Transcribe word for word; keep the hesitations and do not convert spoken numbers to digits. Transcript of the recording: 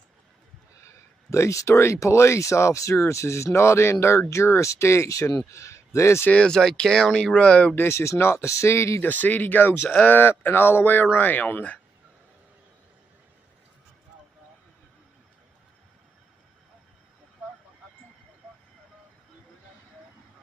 These three police officers is not in their jurisdiction. This is a county road. This is not the city. The city goes up and all the way around.